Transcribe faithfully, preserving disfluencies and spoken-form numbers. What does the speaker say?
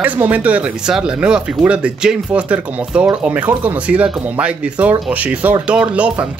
Es momento de revisar la nueva figura de Jane Foster como Thor, o mejor conocida como Mighty Thor o She-Thor. Thor Love and.